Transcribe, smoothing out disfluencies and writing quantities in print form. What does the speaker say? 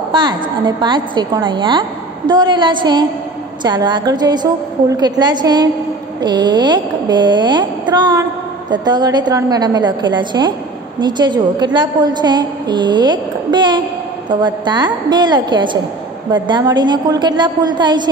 5 અને 5 ત્રિકોણ અહીંયા દોરેલા છે. ચાલો આગળ જોઈશું, ફૂલ કેટલા છે? 1, 2, 3. તો તગડે 3 મેડમે લખેલા છે. નીચે જુઓ કેટલા ફૂલ છે? 1, 2, તો વત્તા 2 લખ્યા છે. બધા મળીને કુલ કેટલા ફૂલ થાય છે?